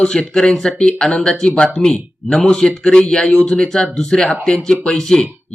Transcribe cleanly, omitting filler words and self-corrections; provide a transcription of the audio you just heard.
शेतकऱ्यांसाठी आनंदाची बातमी. नमो शेतकरी या योजनेचा दुसऱ्या हप्त्यांचे पैसे.